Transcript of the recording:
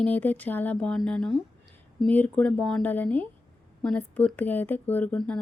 నేనైతే చాలా బాగున్నాను. మీరు కూడా బాగుండాలని మనస్ఫూర్తిగా అయితే కోరుకుంటున్నాను.